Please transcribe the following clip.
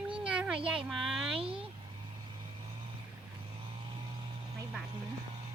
นี่ไงหอยใหญ่ไหม ไม่บาดมือ